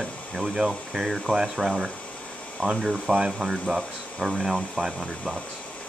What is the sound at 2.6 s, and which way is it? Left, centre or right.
Speech, left.